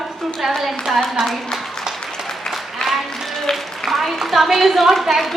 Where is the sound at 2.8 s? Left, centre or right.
Left.